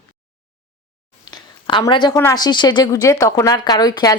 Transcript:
আমরা যখন আসি সেজে গুজে তখন আর কারোই খেয়াল।